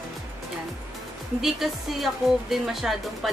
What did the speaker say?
Yan. Hindi kasi ako din masyadong